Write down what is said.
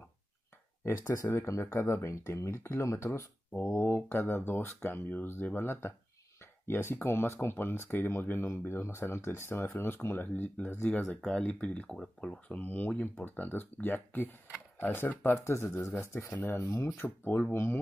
Este se debe cambiar cada 20.000 kilómetros o cada dos cambios de balata. Y así como más componentes que iremos viendo en videos más adelante del sistema de frenos, como las ligas de caliper y el cubrepolvo, son muy importantes, ya que al ser partes de desgaste generan mucho polvo,